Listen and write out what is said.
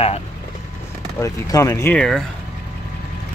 But if you come in here,